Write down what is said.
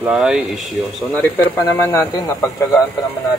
Supply issue. So na-repair pa naman natin, napagtiyagaan pa naman natin.